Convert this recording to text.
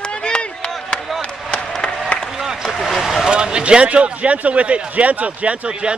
Gentle, gentle with it. Gentle, gentle, gentle.